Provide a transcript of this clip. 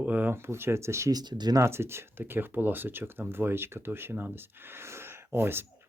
Получається 6, 12 таких полосочок, там двоєчка товщина десь. Ось.